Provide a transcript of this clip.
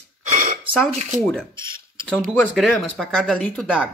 Sal de cura, são 2 gramas para cada litro d'água.